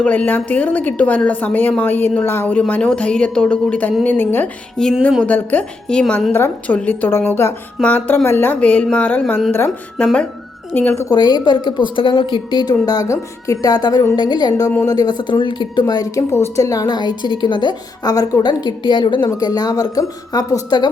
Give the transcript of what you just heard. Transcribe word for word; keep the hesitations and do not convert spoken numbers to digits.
എല്ലാം തീർന്നു കിട്ടുവാനുള്ള സമയമായി എന്നുള്ള ആ ഒരു മനോധൈര്യത്തോടു കൂടി തന്നെ നിങ്ങൾ ഇന്ന് മുതൽക്ക് ഈ മന്ത്രം ചൊല്ലിത്തുടങ്ങുക. മാത്രമല്ല, വേൽമാറൽ മന്ത്രം നമ്മൾ നിങ്ങൾക്ക് കുറേ പേർക്ക് പുസ്തകങ്ങൾ കിട്ടിയിട്ടുണ്ടാകും. കിട്ടാത്തവരുണ്ടെങ്കിൽ രണ്ടോ മൂന്നോ ദിവസത്തിനുള്ളിൽ കിട്ടുമായിരിക്കും. പോസ്റ്റലിലാണ് അയച്ചിരിക്കുന്നത്. അവർക്കുടൻ കിട്ടിയാലുടൻ നമുക്ക് എല്ലാവർക്കും ആ പുസ്തകം.